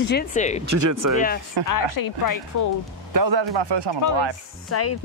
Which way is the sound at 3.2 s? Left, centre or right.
Right.